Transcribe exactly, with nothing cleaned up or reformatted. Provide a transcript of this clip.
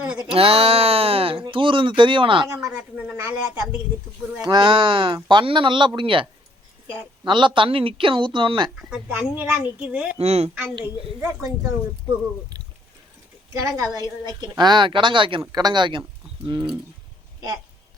ஆ, தூர் இருந்து தெரிய வேணாம். தேங்காய் மரம் மேலே தம்பிக்கு துப்புருவா. ஆ, பண்ணை நல்லா பிடிங்க. சரி. நல்லா தண்ணி நிற்கணும் ஊற்றின உடனே. தண்ணிலாம் நிற்கிது. ம். அந்த இதை கொஞ்சம் உப்பு கிழங்கா வை- வைக்கணும். ஆ, கிடங்கா வைக்கணும், கிடங்கா வைக்கணும். ம். சரி.